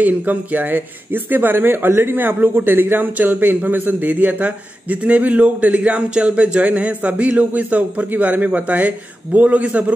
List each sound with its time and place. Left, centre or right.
0.0 s speech: right